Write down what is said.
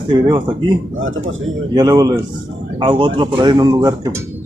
Este video hasta aquí. Y ya luego les hago otro por ahí en un lugar que